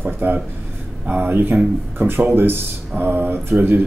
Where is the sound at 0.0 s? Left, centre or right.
Right.